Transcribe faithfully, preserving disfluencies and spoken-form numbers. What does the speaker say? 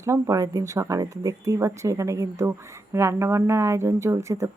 পরের দিন সকালে। তো দেখতেই পাচ্ছ এখানে কিন্তু রান্নাবান্নার আয়োজন চলছে। তো।